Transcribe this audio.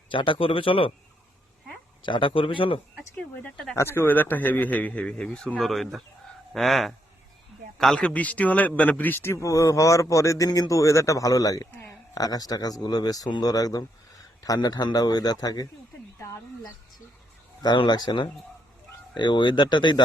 চাটা করবে চলো। হ্যাঁ। চাটা করবে চলো। আজকের ওয়েদারটা দেখো। আজকে ওয়েদারটা heavy heavy heavy heavy সুন্দর ওয়েদার। হ্যাঁ, কালকে বৃষ্টি হলে, মানে বৃষ্টি হওয়ার পরের দিন কিন্তু ওয়েদারটা ভালো লাগে। হ্যাঁ। আকাশ টাকাশ গুলো বেশ সুন্দর, একদম ঠান্ডা ঠান্ডা ওয়েদার থাকে। উঠে দারুণ লাগছে। দারুণ লাগছে না এই ওয়েদারটাতেই?